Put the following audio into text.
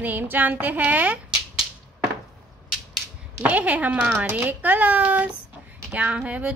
Name जानते हैं। ये है हमारे कलर्स। क्या है?